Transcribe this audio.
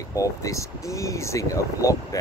Of this easing of lockdown.